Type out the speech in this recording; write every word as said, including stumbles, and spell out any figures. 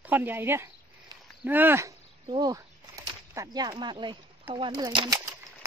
ท่อนใหญ่เนี่ย เนอะดู ตัดยากมากเลย เพราะว่าเลื่อยมัน